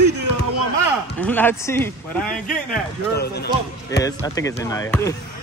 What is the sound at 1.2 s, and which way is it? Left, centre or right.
Speech, centre.